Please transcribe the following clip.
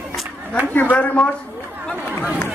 Thank you very much.